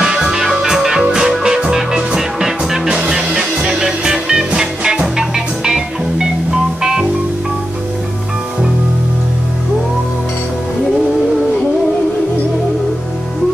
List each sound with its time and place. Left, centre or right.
0.0 s music: centre